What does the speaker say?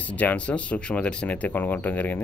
Johnson సూక్ష్మదర్శిని అయితే కనుగొనడం జరిగింది.